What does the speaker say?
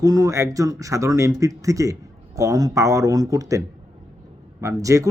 কোনো একজন সাধারণ এমপির থেকে কম পাওয়ার ওন করতেন? মানে যে কোনো।